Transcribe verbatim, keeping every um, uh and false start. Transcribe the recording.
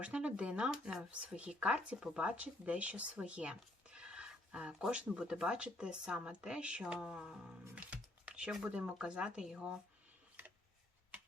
Кожна людина в своїй карті побачить дещо своє. Кожен буде бачити саме те, що, що будемо казати його.